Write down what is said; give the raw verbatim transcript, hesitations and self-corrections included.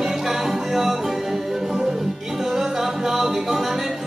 Canciones y todos aplauden con.